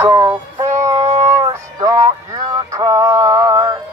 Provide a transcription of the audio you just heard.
So force, don't you try.